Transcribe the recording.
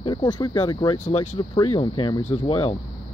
And of course, we've got a great selection of pre-owned Camrys as well.